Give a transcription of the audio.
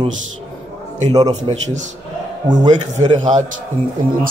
Lose a lot of matches. We work very hard in